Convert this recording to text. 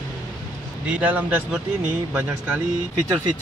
Di dalam dashboard ini banyak sekali fitur-fitur.